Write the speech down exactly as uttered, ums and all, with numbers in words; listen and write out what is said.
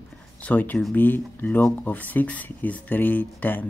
So it will be log of six is three times.